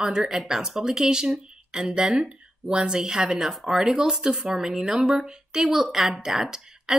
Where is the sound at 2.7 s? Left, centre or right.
Right.